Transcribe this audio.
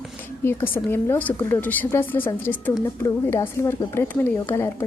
ఈ యొక్క సమయంలో శుక్రుడు వృషభ రాశిలో సంచరిస్తూ ఉన్నప్పుడు ఈ రాశుల వారికి విపరీతమైన యోగాలు ఏర్పడుతాయి.